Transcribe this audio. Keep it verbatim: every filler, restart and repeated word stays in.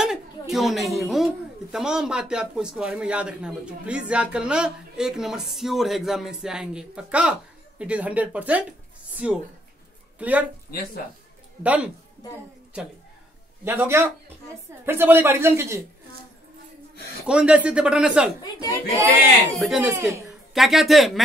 क्यों नहीं हूं। ये तमाम बातें आपको इसके बारे में याद रखना है बच्चों, प्लीज याद करना। एक नंबर श्योर है, एग्जाम में से आएंगे पक्का, it is hundred percent sure. Clear? Yes sir. Done. चलिए याद हो गया? फिर से बोले एक बार रिवीजन कीजिए। कौन देश के थे बर्ट्रेंड रसल? ब्रिटेन। ब्रिटेन देश के। क्या क्या थे?